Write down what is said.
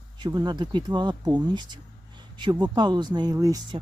Щоб вона доквітувала повністю, щоб опало з неї листя.